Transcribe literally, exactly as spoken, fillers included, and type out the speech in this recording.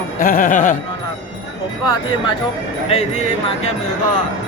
นอนหลับผมก็ที่มาชกไอ้ที่มาแก้มือก็